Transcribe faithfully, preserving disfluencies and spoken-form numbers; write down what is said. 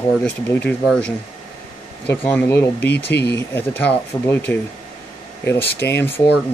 Just the Bluetooth version. Click on the little B T at the top for Bluetooth. It'll scan for it.